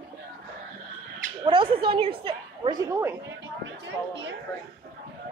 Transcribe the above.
What else is on your stick? Where's he going? Here?